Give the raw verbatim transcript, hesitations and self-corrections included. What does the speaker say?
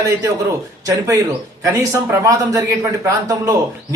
అయితే ఒకరు చనిపోయారు. కనీసం ప్రమాదం జరిగేటువంటి ప్రాంతంలో.